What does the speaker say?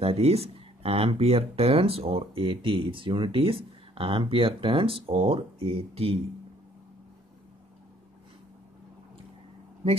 That is ampere turns or AT. Its unit is ampere turns or AT. Next.